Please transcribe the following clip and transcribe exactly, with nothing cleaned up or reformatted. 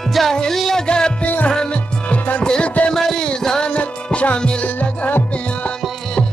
जाहिल लगा पिया मैं, इत्थां दिल दे मरीज़ां नाल शामिल लगा पिया मैं।